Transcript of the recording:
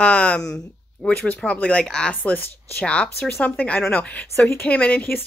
Which was probably like assless chaps or something. I don't know. So he came in and he